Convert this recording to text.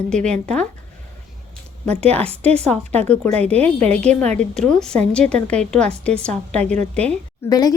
ಬಂದಿವೆ ಅಂತ. ಮತ್ತು ಅಷ್ಟೇ ಸಾಫ್ಟಾಗೂ ಕೂಡ ಇದೆ. ಬೆಳಗ್ಗೆ ಮಾಡಿದ್ರು ಸಂಜೆ ತನಕ ಇಟ್ಟರು ಅಷ್ಟೇ ಸಾಫ್ಟಾಗಿರುತ್ತೆ. ಬೆಳಗ್ಗೆ.